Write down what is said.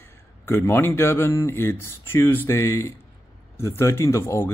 Good morning, Durban. It's Tuesday, the 13th of August.